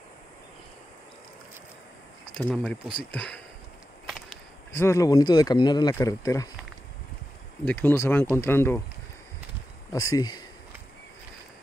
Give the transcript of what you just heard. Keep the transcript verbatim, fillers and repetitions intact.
Está una mariposita. Eso es lo bonito de caminar en la carretera, de que uno se va encontrando así.